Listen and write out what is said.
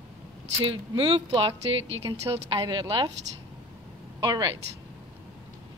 To move Blockdude, you can tilt either left or right.